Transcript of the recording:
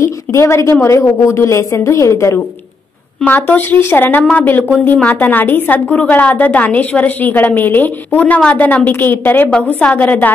ದೇವರಿಗೆ ಮೊರೆ ಹೋಗುವುದು ಲೇಸೆಂದು ಹೇಳಿದರು. ಮಾತೋಶ್ರೀ ಶರಣಮ್ಮ ಬಿಲ್ಕುಂದಿ ಮಾತನಾಡಿ, ಸದ್ಗುರುಗಳಾದ ದಾನೇಶ್ವರ ಶ್ರೀಗಳ ಮೇಲೆ ಪೂರ್ಣವಾದ ನಂಬಿಕೆ ಇಟ್ಟರೆ ಬಹುಸಾಗರ.